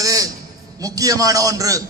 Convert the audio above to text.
முக்கியமான ஒன்று.